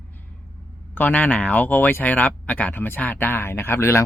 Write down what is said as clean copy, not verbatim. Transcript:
ก็หน้าหนาวก็ไว้ใช้รับอากาศธรรมชาติได้นะครับ หรือหลัง